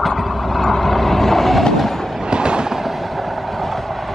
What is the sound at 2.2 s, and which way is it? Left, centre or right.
Train, centre.